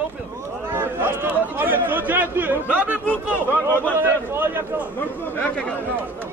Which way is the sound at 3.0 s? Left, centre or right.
Left.